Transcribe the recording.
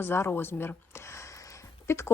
За розмір. Під